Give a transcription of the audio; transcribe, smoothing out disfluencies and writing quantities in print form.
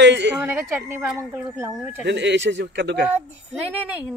मैंने कहा चटनी balm uncle को खिलाऊंगी मैं चटनी। नहीं, ऐसे ऐसे कर दो क्या? नहीं नहीं नहीं।